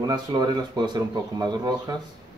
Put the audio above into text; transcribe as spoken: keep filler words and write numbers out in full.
Unas flores las puedo hacer un poco más rojas.